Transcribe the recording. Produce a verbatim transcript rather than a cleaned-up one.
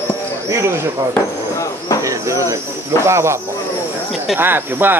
Io non so cosa. Lo cavavo. Ah, più.